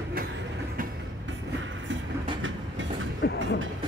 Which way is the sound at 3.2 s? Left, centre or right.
Left.